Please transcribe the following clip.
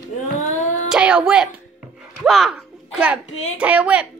Tail whip! Wah! Crap. Tail whip!